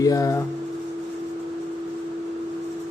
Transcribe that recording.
Ya.